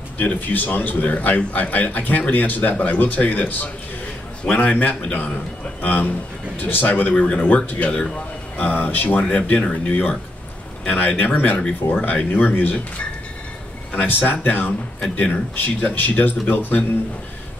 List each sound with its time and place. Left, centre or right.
0.2 s speech: left
9.2 s speech: left
14.0 s speech: left